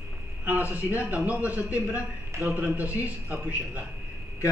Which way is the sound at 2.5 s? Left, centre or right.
Right.